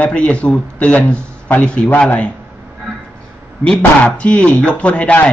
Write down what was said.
พระเยซูเตือนฟาริสีว่าอะไร มีบาปที่ยกโทษให้ได้